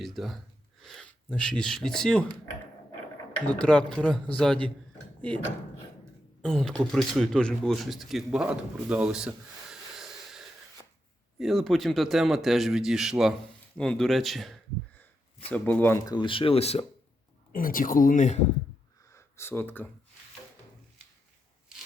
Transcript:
Да. На 6 шліців до трактора ззаді. І ну, тако працює, теж було щось таких багато продалося. Але потім та тема теж відійшла. Ну, до речі, ця болванка лишилася на ті колуни сотка.